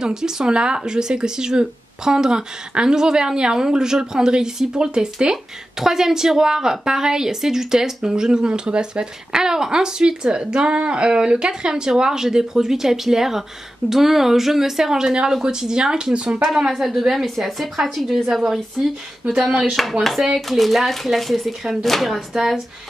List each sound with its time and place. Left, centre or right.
0.0 s speech: right
8.5 s speech: right
9.3 s speech: right
16.6 s speech: centre
19.2 s speech: right
19.7 s speech: centre
22.3 s speech: centre